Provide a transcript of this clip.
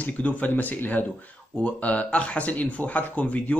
الكذوب في هذه المسائل هادو. وأخ حسن انفو حط لكم فيديو.